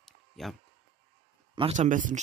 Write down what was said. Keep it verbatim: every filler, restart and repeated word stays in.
Ja. Macht am besten.